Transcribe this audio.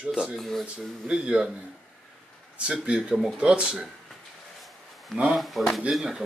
Оценивается влияние цепи коммутации на поведение.